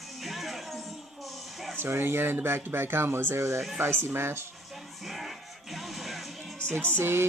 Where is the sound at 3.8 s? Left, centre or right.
Right.